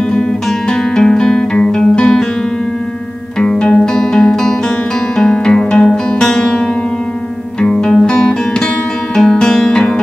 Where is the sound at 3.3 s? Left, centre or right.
Centre.